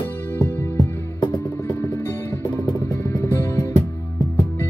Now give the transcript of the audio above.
(no speech)